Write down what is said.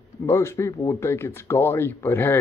Most people would think it's gaudy, but hey,